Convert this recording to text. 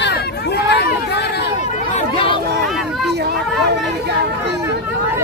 Bukan negara, hargamu pihak oligarki.